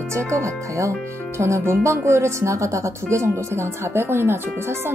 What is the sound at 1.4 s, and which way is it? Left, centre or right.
Speech, right.